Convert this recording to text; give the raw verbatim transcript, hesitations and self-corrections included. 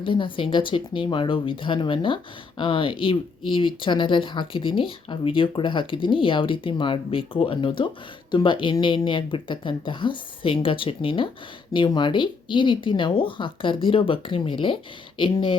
ನಾನು ಶೇಂಗಾ ಚಟ್ನಿ ಮಾಡೋ ವಿಧಾನವನ್ನು ಈ ಈ ಚಾನಲಲ್ಲಿ ಹಾಕಿದ್ದೀನಿ, ಆ ವಿಡಿಯೋ ಕೂಡ ಹಾಕಿದ್ದೀನಿ ಯಾವ ರೀತಿ ಮಾಡಬೇಕು ಅನ್ನೋದು. ತುಂಬ ಎಣ್ಣೆ ಎಣ್ಣೆ ಆಗಿಬಿಡ್ತಕ್ಕಂತಹ ಶೇಂಗಾ ಚಟ್ನಿನ ನೀವು ಮಾಡಿ. ಈ ರೀತಿ ನಾವು ಆ ಕರ್ದಿರೋ ಬಕ್ರಿ ಮೇಲೆ ಎಣ್ಣೆ.